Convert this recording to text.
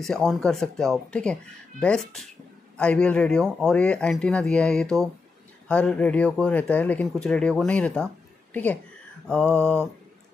इसे ऑन कर सकते हो आप, ठीक है। Best IBL radio. और ये एंटीना दिया है, ये तो हर रेडियो को रहता है लेकिन कुछ रेडियो को नहीं रहता, ठीक है।